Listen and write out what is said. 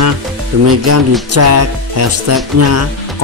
Demikian dicek hashtagnya.